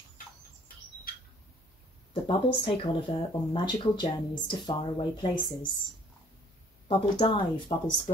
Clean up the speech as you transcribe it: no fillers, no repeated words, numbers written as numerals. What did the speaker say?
The bubbles take Oliver on magical journeys to faraway places. Bubble dive, bubble splash.